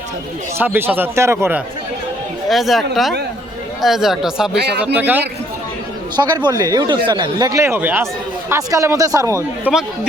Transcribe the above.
26,000, 13 করে। এই যে একটা, এই যে একটা 26,000 টাকা। সরকার বললে ইউটিউব চ্যানেল লিখলেই হবে। আজকালের মধ্যে ছাড়বো তোমাকে।